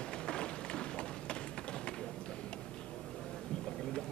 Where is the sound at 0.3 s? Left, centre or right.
Centre.